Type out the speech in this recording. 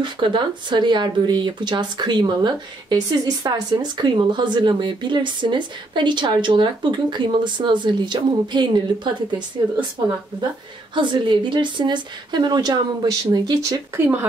Yufkadan Sarıyer böreği yapacağız, kıymalı. Siz isterseniz kıymalı hazırlamayabilirsiniz. Ben iç harcı olarak bugün kıymalısını hazırlayacağım ama peynirli, patatesli ya da ıspanaklı da hazırlayabilirsiniz. Hemen ocağımın başına geçip kıyma